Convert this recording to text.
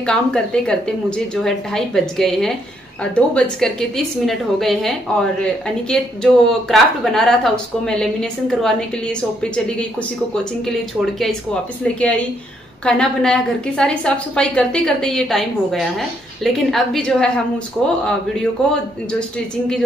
काम करते करते मुझे जो है 2:30 बज गए हैं, 2:30 हो गए हैं। और अनिकेत जो क्राफ्ट बना रहा था उसको मैं लेमिनेशन करवाने के लिए शॉप पे चली गई, खुशी को कोचिंग के लिए छोड़ के आई, इसको वापस लेके आई, खाना बनाया, घर की सारी साफ सफाई करते करते ये टाइम हो गया है। लेकिन अब भी जो है हम उसको वीडियो को जो स्टिचिंग की जो